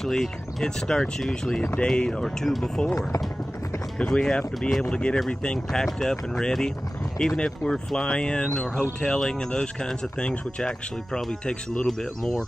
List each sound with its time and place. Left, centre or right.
0.0 s speech: centre